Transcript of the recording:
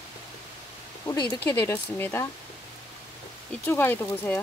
뿌리 이렇게 내렸습니다. 이쪽 아이도 보세요.